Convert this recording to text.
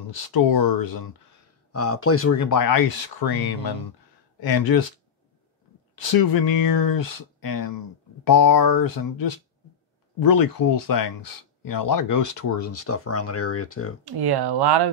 stores and places where you can buy ice cream and just souvenirs and bars and just really cool things. You know, a lot of ghost tours and stuff around that area too. Yeah, a lot of